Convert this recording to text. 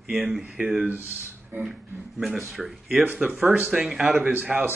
in his ministry. If the first thing out of his house